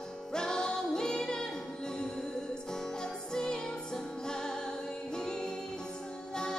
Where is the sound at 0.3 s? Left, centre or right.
Centre.